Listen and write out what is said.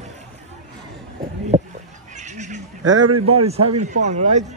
Everybody's having fun, right?